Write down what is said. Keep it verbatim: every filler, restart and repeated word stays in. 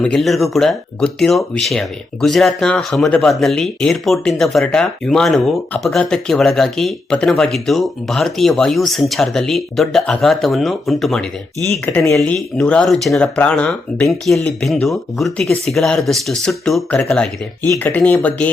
ನಮಗೆಲ್ಲರಿಗೂ ಕೂಡ ಗೊತ್ತಿರೋ ವಿಷಯವೇ. ಗುಜರಾತ್ನ ಅಹಮದಾಬಾದ್ನಲ್ಲಿ ಏರ್ಪೋರ್ಟ್ನಿಂದ ಹೊರಟ ವಿಮಾನವು ಅಪಘಾತಕ್ಕೆ ಒಳಗಾಗಿ ಪತನವಾಗಿದ್ದು, ಭಾರತೀಯ ವಾಯು ಸಂಚಾರದಲ್ಲಿ ದೊಡ್ಡ ಆಘಾತವನ್ನು ಉಂಟು ಮಾಡಿದೆ. ಈ ಘಟನೆಯಲ್ಲಿ ನೂರಾರು ಜನರ ಪ್ರಾಣ ಬೆಂಕಿಯಲ್ಲಿ ಬೆಂದು ಗುರುತಿಗೆ ಸಿಗಲಾರದಷ್ಟು ಸುಟ್ಟು ಕರಕಲಾಗಿದೆ. ಈ ಘಟನೆಯ ಬಗ್ಗೆ.